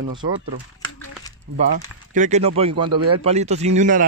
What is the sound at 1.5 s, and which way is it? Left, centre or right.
Speech, right.